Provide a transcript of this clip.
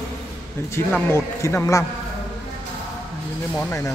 Đấy, 951, 955. Những cái món này là.